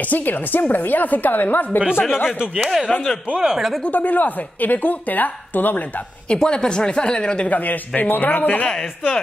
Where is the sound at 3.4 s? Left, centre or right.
Centre.